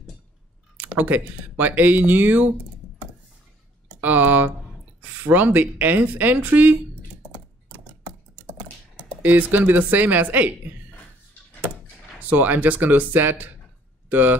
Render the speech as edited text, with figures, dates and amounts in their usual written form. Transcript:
Okay, my A new from the nth entry is going to be the same as A. So I'm just going to set the